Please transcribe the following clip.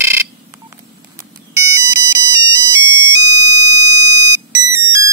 (no speech)